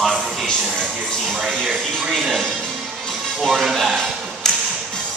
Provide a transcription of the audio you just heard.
Modification right here, team, right here. Keep breathing. Forward and back.